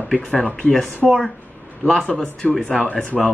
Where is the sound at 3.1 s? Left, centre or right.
Centre.